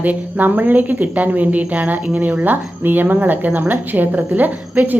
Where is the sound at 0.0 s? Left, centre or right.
Right.